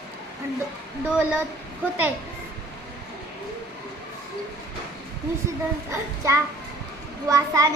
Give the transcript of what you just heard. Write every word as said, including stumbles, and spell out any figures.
डोलत होते. निशिगंधाच्या वासाने.